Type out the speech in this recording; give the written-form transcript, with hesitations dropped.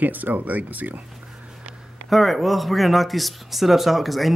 Can't see, oh, they can see them. All right, well, we're going to knock these sit-ups out because I